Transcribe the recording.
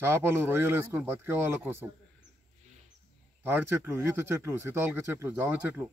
చేపలు రొయ్యలు వేసుకొని బతికే వాళ్ళ కోసం, తాడి చెట్లు, ఈత చెట్లు, సీతాఫల చెట్లు, జామ చెట్లు.